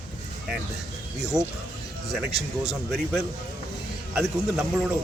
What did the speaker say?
And we hope this election goes on very well. அதுக்கு வந்து நம்மளோட.